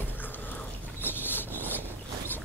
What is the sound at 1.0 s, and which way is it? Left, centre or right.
Rub, left.